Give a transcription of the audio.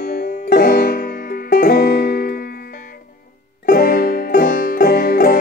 (no speech)